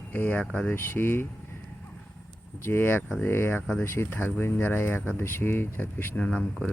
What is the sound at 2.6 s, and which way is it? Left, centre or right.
Speech, left.